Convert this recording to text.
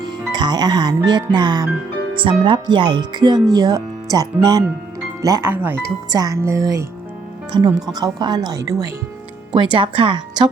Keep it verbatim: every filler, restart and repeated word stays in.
ขายอาหารเวียดนามสำรับใหญ่เครื่องเยอะจัดแน่น และอร่อยทุกจานเลย ขนมของเขาก็อร่อยด้วย ก๋วยจั๊บค่ะชอบ